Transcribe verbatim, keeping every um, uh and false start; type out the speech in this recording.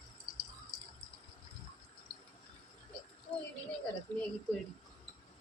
एक पोळी बी नाही करत मॅगी पडली.